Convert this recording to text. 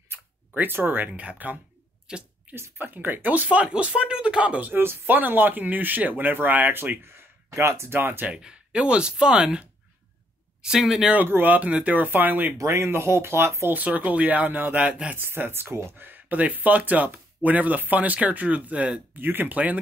Great story writing, Capcom. Just fucking great. It was fun. It was fun doing the combos. It was fun unlocking new shit whenever I actually got to Dante. It was fun seeing that Nero grew up and that they were finally bringing the whole plot full circle. Yeah, no, that's cool. But they fucked up whenever the funnest character that you can play in the